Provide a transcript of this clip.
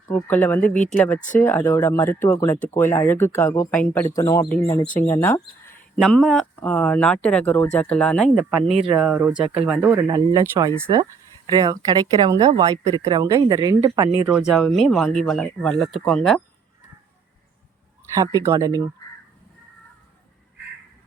பூக்களை வந்து வீட்டில் வச்சு அதோட மருத்துவ குணத்துக்கோ இல்லை அழகுக்காகவோ பயன்படுத்தணும் அப்படின்னு நினச்சிங்கன்னா, நம்ம நாட்டு ரக ரோஜாக்களான இந்த பன்னீர் ரோஜாக்கள் வந்து ஒரு நல்ல சாய்ஸு. கிடைக்கிறவங்க, வாய்ப்பு இருக்கிறவங்க இந்த 2 பன்னீர் ரோஜாவுமே வாங்கி வளர்த்துக்கோங்க. Happy gardening.